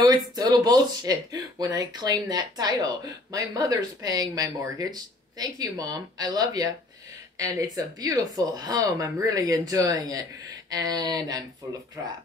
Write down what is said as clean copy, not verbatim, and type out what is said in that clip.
It's total bullshit when I claim that title. My mother's paying my mortgage. Thank you, Mom. I love you. And it's a beautiful home. I'm really enjoying it. And I'm full of crap.